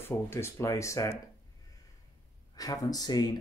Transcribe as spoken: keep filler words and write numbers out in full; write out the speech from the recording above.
Full display set. Haven't seen